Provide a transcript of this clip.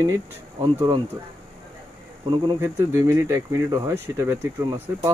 Minute অন্তর অন্তর, কোনো কোনো ক্ষেত্রে 2 মিনিট 1 মিনিটও হয়, সেটা ব্যতিক্রম আছে।